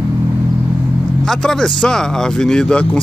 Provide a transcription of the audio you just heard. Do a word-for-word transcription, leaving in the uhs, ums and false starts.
Atravessar a Avenida.